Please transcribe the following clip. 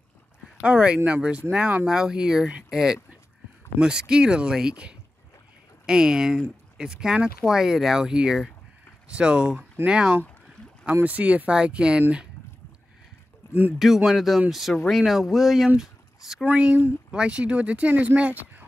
All right, numbers. Now I'm out here at Musketa Lake, and it's kind of quiet out here. So now I'm gonna see if I can do one of them Serena Williams scream like she do at the tennis match.